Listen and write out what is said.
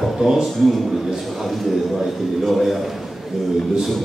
Importance. Nous, on est bien sûr ravis d'avoir été les lauréats de ce